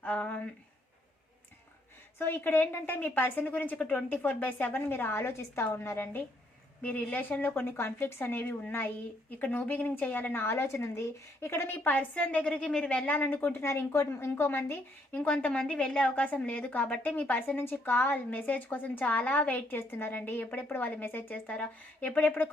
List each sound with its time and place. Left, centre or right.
0.0 s speech: left
2.1 s a woman's voice: left
6.8 s a woman's voice: left
13.1 s a woman's voice: left
13.7 s a woman's voice: left
15.3 s a woman's voice: centre